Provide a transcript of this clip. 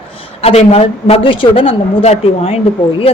அதை மகிழ்ச்சியுடன் அந்த மூதாட்டி வாங்கிட்டு போய்.